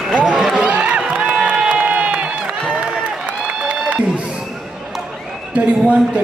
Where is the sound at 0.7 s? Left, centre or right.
Right.